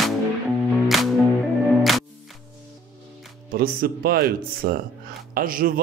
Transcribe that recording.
Просыпаются, оживают.